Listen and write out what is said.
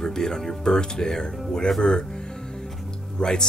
Be it on your birthday or whatever rites.